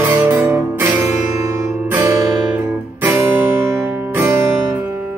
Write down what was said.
(no speech)